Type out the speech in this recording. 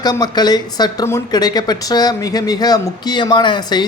வணக்கம் மக்களை, சற்று முன் கிடைக்கப்பெற்ற மிக மிக முக்கியமான செய்தி.